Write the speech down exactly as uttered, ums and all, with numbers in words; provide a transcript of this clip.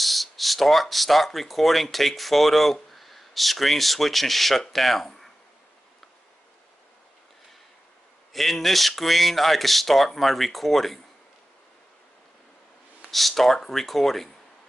Start, stop recording, take photo, screen switch, and shut down. In this screen, I can start my recording. Start recording.